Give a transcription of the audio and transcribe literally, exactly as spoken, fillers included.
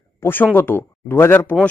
প্রসঙ্গত, দু হাজার পনেরো।